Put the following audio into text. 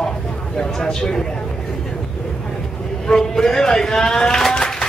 เดี๋ยวจะช่วยดูแล ปรบมือให้หน่อยครับ